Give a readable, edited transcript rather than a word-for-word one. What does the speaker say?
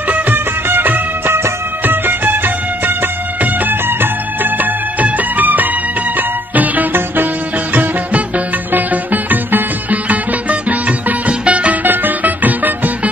(no speech)